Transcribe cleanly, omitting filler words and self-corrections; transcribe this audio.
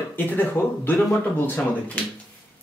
এতে দেখো 2 নম্বরটা বলছে আমাদের কি,